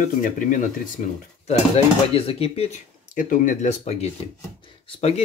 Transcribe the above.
У меня примерно 30 минут. Так, даю воде закипеть. Это у меня для спагетти. Спагетти.